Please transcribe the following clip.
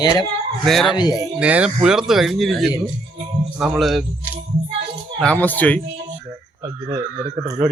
നേരം പുലർത്ത് കഴിഞ്ഞിരിക്കുന്നു. നമ്മള് താമസിച്ചുപോയി. പരിപാടി.